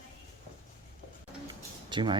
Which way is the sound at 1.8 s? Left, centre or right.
Centre.